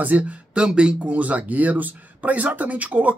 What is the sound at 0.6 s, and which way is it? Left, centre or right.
Speech, centre.